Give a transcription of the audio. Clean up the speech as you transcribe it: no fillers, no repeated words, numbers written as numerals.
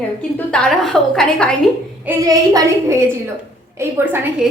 কিন্তু তারা ওখানে খায়নি, এই যে এইখানে খেয়েছিল, এই পোর্শনে খেয়েছিল।